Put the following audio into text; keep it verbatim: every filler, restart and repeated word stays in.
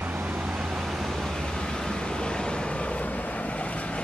(no speech)